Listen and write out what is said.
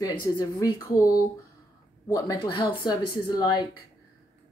Experiences of recall, what mental health services are like.